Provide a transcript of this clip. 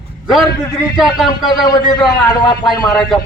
जर बिजरीच्या कामकाजामध्ये जर आडवा पाय मारायचा.